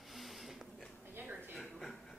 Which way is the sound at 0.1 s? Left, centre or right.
Centre.